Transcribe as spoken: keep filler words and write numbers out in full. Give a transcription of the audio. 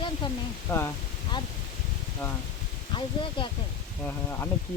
ஏன் சொன்னேன்? ஆ. அது ஆ. அதுதான் கேட்குறேன். ஆஹா. அன்னைக்கு.